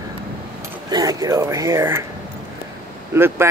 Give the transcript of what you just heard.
Then I get over here, look back.